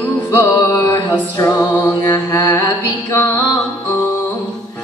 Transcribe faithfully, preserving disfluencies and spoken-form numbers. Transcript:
For how strong I have become.